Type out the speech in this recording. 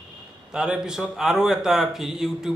তাৰে পিছত আৰু এটা ইউটিউব।